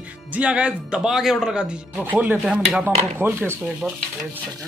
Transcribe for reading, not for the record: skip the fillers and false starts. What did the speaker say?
जी हाँ गाइस, दबा के ऑर्डर लगा दीजिए। तो खोल लेते हैं, मैं दिखाता हूँ आपको खोल के इसको एक बार, एक सेकंड।